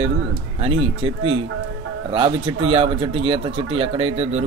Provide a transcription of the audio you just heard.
అని చెప్పి రావి చెట్టు, యాప చెట్టు, ఈత చెట్టు ఎక్కడైతే